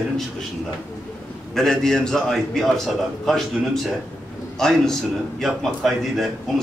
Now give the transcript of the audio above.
Çıkışında belediyemize ait bir arsadan kaç dönümse aynısını yapmak kaydıyla onu.